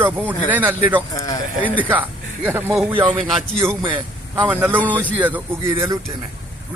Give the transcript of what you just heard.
တော့ဘုန်းဒီတိုင်းသာလစ်တော့အင်းဒီကမဟုတ်ဘူးရောင်မယ်ငါကြည့်အောင်မယ်ငါမှနှလုံးလုံးရှိတယ်ဆို okay တယ်လို့ထင်တယ်။